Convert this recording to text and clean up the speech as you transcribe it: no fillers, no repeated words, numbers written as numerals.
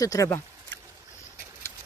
Треба.